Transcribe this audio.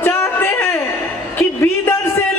चाहते हैं कि बीदर से।